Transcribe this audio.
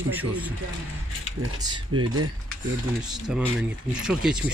Geçmiş olsun. Evet, böyle gördünüz, tamamen yıkılmış. Çok geçmiş.